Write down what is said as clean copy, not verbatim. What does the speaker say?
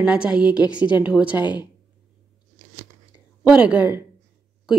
करना चाहिए कि एक्सीडेंट हो जाए। और अगर कोई।